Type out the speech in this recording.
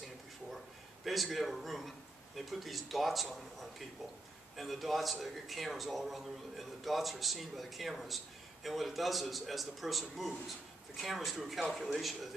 Seen it before. Basically, they have a room, they put these dots on people, and the dots, they got cameras all around the room, and the dots are seen by the cameras. And what it does is, as the person moves, the cameras do a calculation.